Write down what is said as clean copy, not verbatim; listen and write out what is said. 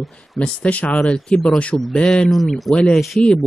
ما استشعر الكبر شبان ولا شيب.